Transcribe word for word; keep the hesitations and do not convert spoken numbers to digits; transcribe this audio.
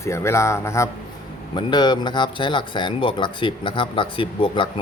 สียเวลานะครับ เหมือนเดิมนะครับ ใช้หลักแสนบวกหลักสิบนะครับ หลักสิบบวกหลัก